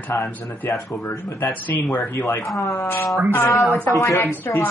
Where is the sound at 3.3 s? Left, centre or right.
Left.